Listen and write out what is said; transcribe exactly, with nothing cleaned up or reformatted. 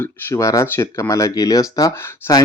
शिवारात शेतकामाला गेले असता सायं.